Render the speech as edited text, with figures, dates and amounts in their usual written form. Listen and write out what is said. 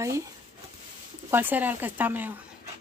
Ahí. ¿Cuál será el que está mejor?